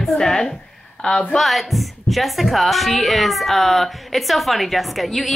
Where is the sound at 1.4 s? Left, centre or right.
Centre.